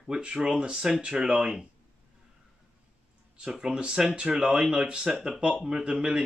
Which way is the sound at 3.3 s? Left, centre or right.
Centre.